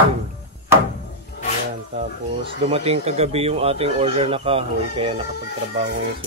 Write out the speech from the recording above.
Ayan, tapos dumating kagabi yung ating order na kahoy kaya nakapagtrabaho ngayon si